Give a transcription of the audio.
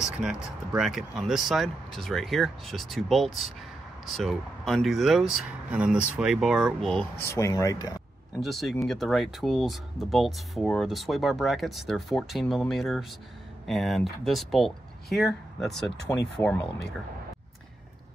Disconnect the bracket on this side, which is right here. It's just two bolts. So undo those, and then the sway bar will swing right down. And just so you can get the right tools, the bolts for the sway bar brackets, they're 14 millimeters. And this bolt here, that's a 24 millimeter.